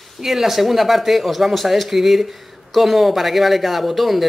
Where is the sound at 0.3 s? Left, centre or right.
Centre.